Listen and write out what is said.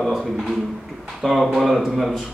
Daxil idi. Bu arada deməli.